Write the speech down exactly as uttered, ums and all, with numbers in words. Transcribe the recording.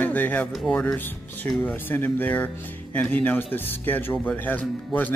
They have orders to uh, send him there, and he knows the schedule, but hasn't wasn't.